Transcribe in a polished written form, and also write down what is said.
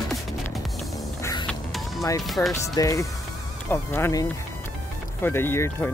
My first day of running for the year